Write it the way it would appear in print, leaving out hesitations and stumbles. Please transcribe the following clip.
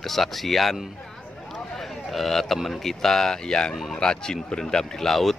Kesaksian teman kita yang rajin berendam di laut.